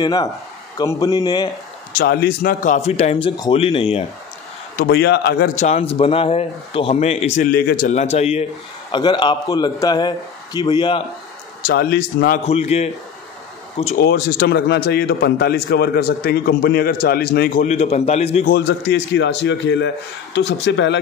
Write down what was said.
ना कंपनी ने 40 ना काफ़ी टाइम से खोली नहीं है, तो भैया अगर चांस बना है तो हमें इसे लेकर चलना चाहिए। अगर आपको लगता है कि भैया 40 ना खुल के कुछ और सिस्टम रखना चाहिए तो 45 कवर कर सकते हैं, क्योंकि कंपनी अगर 40 नहीं खोली तो 45 भी खोल सकती है, इसकी राशि का खेल है। तो सबसे पहला।